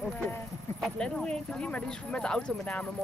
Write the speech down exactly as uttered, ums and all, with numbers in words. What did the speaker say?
Bad Ledo heette die, maar die is met de auto met name mooi.